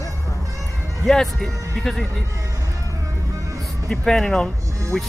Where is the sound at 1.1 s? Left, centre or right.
Centre.